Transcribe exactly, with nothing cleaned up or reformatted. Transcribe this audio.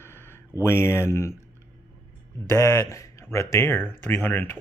When that right there, three hundred